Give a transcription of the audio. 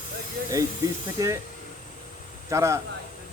এই বীজ থেকে চারা।